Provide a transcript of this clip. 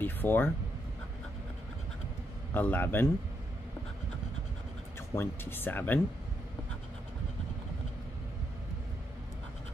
4, 11, 27.